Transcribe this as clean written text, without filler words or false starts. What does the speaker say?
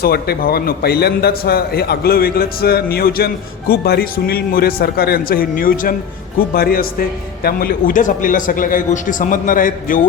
असं वाटतंय भावांनो, पहिल्यांदाच हे आगळं वेगळंच नियोजन खूप भारी. सुनील मोरे सरकार यांचं हे नियोजन खूप भारी असते. त्यामुळे उद्याच आपल्याला सगळ्या काही गोष्टी समजणार आहेत. जेवढ.